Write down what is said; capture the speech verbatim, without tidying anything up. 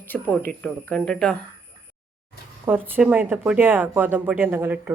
കുറച്ച് പൊടി ഇട്ട് കൊടുക്കണ്ട കേട്ടോ. കുറച്ച് മൈദപ്പൊടിയോ ഗോതമ്പ് പൊടി എന്തെങ്കിലും ഇട്ട്.